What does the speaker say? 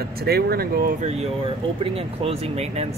Today we're going to go over your opening and closing maintenance.